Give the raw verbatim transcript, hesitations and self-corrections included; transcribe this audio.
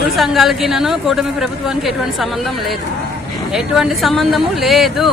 సంఘాలకి నన్ను కూటమి ప్రభుత్వానికి ఎటువంటి సంబంధం లేదు, ఎటువంటి సంబంధము లేదు.